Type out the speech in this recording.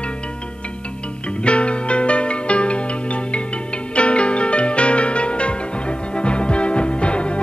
(no speech)